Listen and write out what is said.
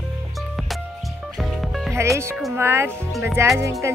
Harish Kumar Bajaj uncle.